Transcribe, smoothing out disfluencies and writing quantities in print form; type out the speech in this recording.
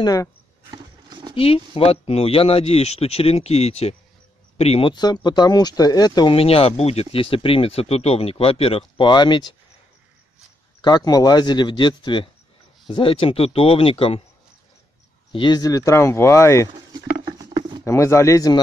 И воткну. Я надеюсь, что черенки эти примутся, потому что это у меня будет, если примется тутовник, во-первых, память, как мы лазили в детстве за этим тутовником, ездили трамваи, мы залезем на